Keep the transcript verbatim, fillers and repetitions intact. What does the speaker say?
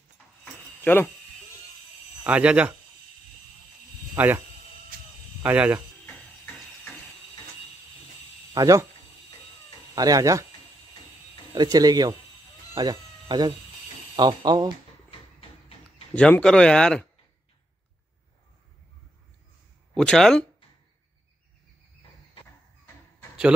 चलो आजा आजा आजा आजा आजा आ जाओ। अरे आजा, अरे चले गया हूँ, आजा आजा, आओ आओ आओ, जंप करो यार, उछल। चलो।